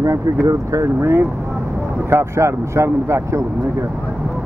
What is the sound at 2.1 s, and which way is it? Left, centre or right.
Speech, right.